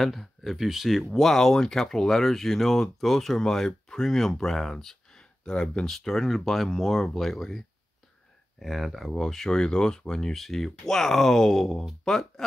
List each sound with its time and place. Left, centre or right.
0.0 s speech: centre